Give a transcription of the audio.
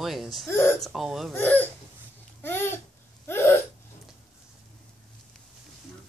Noise. It's all over.